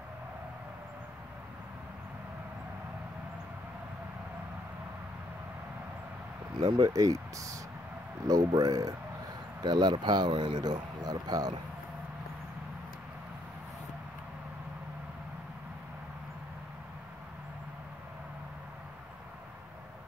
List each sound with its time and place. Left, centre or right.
6.6 s speech: right
8.3 s speech: right
9.6 s speech: right